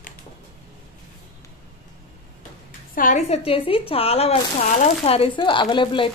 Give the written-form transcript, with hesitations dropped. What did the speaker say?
శారీస్ వచ్చేసి చాలా చాలా శారీస్ అవైలబుల్ అయితే.